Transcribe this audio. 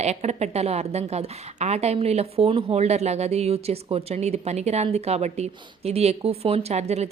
ఎక్కడ పెట్టాలో అర్థం కాదు. ఆ టైంలో ఇలా ఫోన్ హోల్డర్ లాగా అది యూజ్ చేసుకోవచ్చు అండి. ఇది పనికిరాంది కాబట్టి ఇది ఎక్కువ ఫోన్ ఛార్జర్లు.